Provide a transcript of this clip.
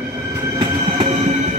(no speech)